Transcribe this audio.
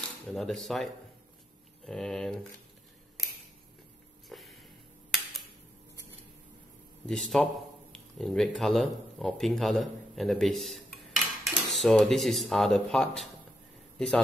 Another side, and this top in red color or pink color, and the base. So this is other part. These are